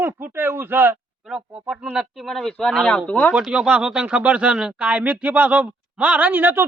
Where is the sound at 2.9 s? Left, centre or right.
Left.